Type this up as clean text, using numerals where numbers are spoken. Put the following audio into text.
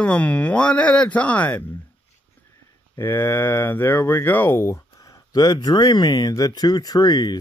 Them one at a time. And there we go. The Dreaming, the Two Trees.